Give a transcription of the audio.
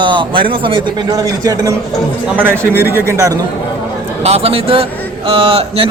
വരുന്ന സമയത്ത് ഇപ്പം എന്റെ കൂടെ വിനിച്ചേട്ടനും നമ്മുടെ ഷമീറിക്കൊക്കെ ഉണ്ടായിരുന്നു. അപ്പം ആ സമയത്ത് ഞാൻ